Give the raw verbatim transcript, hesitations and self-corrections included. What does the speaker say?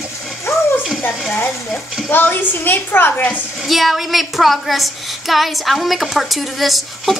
No, it wasn't that bad. Well, at least you made progress. Yeah, we made progress. Guys, I will make a part two to this. Hope